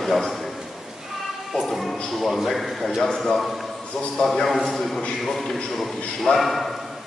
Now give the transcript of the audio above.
Jazdy. Potem ruszyła lekka jazda, zostawiając tylko środkiem szeroki szlak.